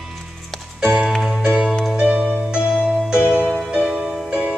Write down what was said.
(no speech)